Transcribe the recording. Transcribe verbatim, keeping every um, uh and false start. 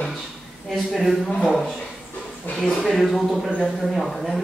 Esse período não volte, porque esse período voltou para dentro da minhoca, lembra?